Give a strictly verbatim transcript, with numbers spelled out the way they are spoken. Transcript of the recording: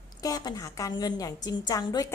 แก้ปัญหาการเงินอย่างจริงจังด้วย